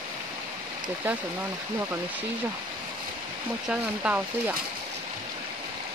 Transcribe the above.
Cov tsawb saum no na luag kom nws sib zog, muaj tsawb ntau ntau xwb yom.